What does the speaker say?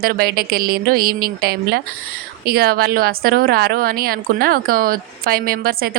బయటకు వెళ్ళిండ్రు ఈవినింగ్ టైంలో. ఇక వాళ్ళు వస్తారో రారో అని అనుకున్నా. ఒక 5 మెంబర్స్ అయితే.